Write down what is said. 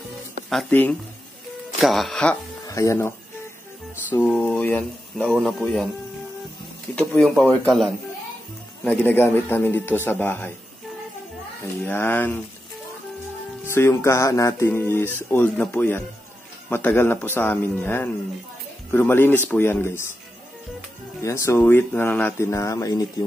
Ating kaha. Ayan o. So, yan. Nauna po yan. Ito po yung power kalan na ginagamit namin dito sa bahay. Ayan. So, yung kaha natin is old na po yan. Matagal na po sa amin yan. Pero malinis po yan, guys. Ayan. So, wait na lang natin na mainit yung